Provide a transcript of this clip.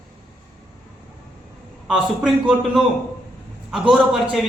ఆ సుప్రీంకోర్టును అగౌరవపరిచే.